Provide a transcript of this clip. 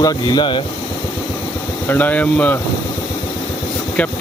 पूरा गीला है and I am.